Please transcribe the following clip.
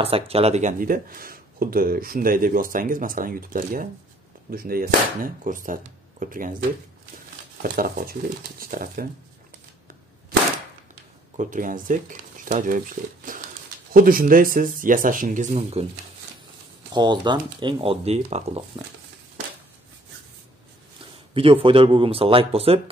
Qarsak chaladigan deydi. Xuddi shunday deb yozsangiz, masalan, YouTube'larga xuddi shunday yasashni ko'rsatadi. Ko'rib turganingizdek, bir tarafi ochildi, ikkinchi tarafi ko'rib turganingizdek juda ajoyib ishlaydi. Xuddi shunday siz yasashingiz mumkin. Qog'ozdan eng oddiy paqildoqni. Video foydali bo'lgan bo'lsa, like bosib.